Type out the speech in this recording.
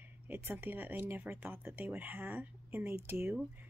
It's something that they never thought that they would have, and they do.